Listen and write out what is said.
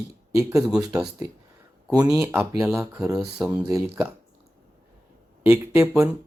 एकच गोष्ट असते, कोणी आपल्याला खरं समजेल का? एकटेपण.